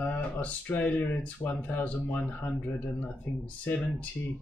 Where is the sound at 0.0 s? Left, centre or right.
Left.